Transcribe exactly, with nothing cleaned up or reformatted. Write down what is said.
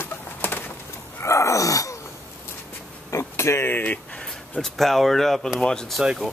Okay, let's power it up and watch it cycle.